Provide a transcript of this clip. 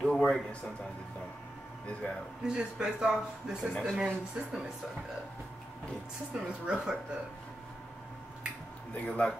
Do work and sometimes it don't. It's just based off the system, and the system is fucked up. Yeah. The system is real fucked up. Nigga locked.